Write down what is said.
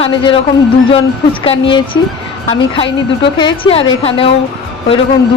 ওখানে যেরকম দুজন ফুচকা নিয়েছি, আমি খাইনি, দুটো খেয়েছি, আর এখানেও ওই রকম।